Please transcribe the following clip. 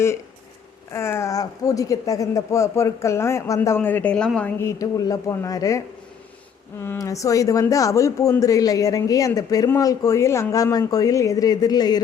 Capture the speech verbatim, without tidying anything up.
பூஜைக்கு தகுந்த பொ பொருட்கள்லாம் வந்தவங்ககிட்ட எல்லாம் வாங்கிட்டு உள்ளே போனார். ஸோ இது வந்து அவல் பூந்துறையில் இறங்கி அந்த பெருமாள் கோயில், அங்காளம்மன் கோயில் எதிர் எதிரில்.